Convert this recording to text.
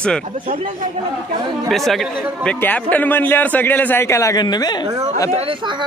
Sir बे सगळे बे captain म्हणल्यावर सगळ्याला ऐका लागन ना बे आता.